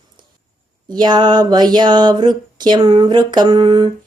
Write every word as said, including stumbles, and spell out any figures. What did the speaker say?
यावया वृक्यं वृकम्।